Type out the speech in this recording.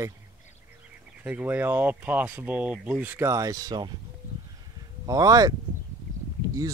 Take away all possible blue skies. So, all right. Use